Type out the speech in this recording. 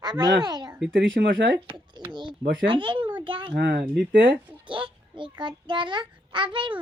না, লিতে ঋষি মশাই বসেন। হ্যাঁ, লিতে। নিকট।